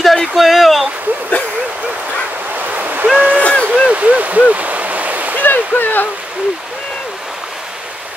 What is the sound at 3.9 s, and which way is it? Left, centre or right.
Stream, right.